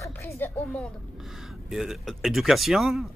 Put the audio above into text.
Entreprise au monde. Éducation.